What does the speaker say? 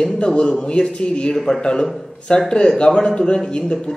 எந்த ஒரு முயற்சியில் ஈடுபட்டாலும் சற்று கவனத்துடன் இந்த